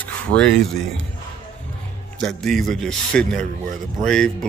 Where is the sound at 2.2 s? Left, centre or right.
Centre.